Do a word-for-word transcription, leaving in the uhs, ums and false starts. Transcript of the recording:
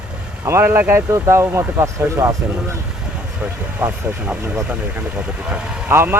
আমার এলাকায় তো তাও মতে পাঁচ ছয়শো আছে মনে হয়। পাঁচ ছয়শো। পাঁচ ছয়শো। আপনার কথা এখানে কতটি থাকে? আমার।